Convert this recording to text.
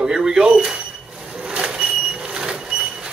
Here we go.